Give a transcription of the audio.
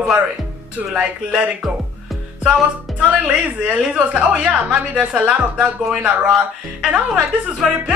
Over it, to like let it go. So I was telling Lindsay, and Lindsay was like, oh yeah, mommy, there's a lot of that going around. And I was like, this is very